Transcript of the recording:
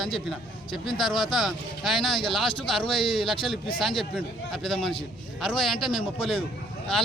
అని చెప్పిన తర్వాత ఆయన ఇక లాస్ట్కు 60 లక్షలు ఇప్పిస్తా అని చెప్పిండు ఆ పెద్ద మనిషి. 60 అంటే మేము ఒప్పలేదు.